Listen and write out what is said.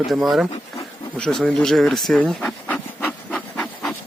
Димарем, бо щось вони дуже агресивні.